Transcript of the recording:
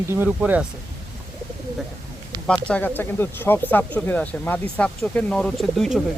ডিমের উপরে আছে। দেখেন বাচ্চা কাচ্চা কিন্তু সব সাপ চোখের আসে, মাদি সাপ চোখের, নর হচ্ছে দুই চোখের।